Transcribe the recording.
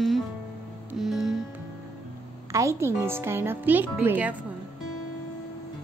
I think it's kind of liquid. Be careful.